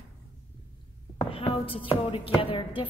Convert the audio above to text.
How to throw together different.